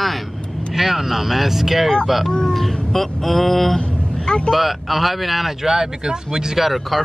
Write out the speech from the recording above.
Hell no, man. It's scary, but uh-oh. But I'm having Anna drive because we just got her car.